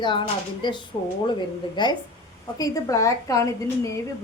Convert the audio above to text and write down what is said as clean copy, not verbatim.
ഇതാണ് അതിന്റെ ഷോള് വരുന്നത് ഗൈസ്. ഓക്കെ, ഇത് ബ്ലാക്ക് ആണ്. ഇതിന് നേവി.